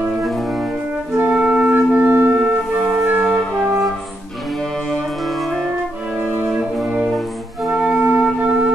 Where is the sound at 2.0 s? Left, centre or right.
Right.